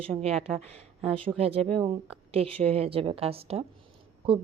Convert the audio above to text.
সঙ্গে আঠা শুকায় যাবে এবং টেকসই হয়ে যাবে কাজটা। খুব।